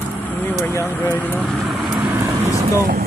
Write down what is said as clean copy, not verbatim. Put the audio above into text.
When we were younger, you know, just go.